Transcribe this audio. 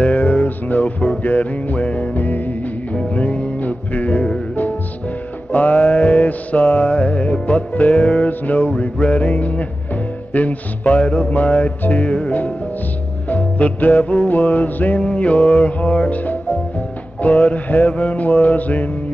There's no forgetting when evening appears. I sigh, but there's no regretting, in spite of my tears. The devil was in your heart, but heaven was in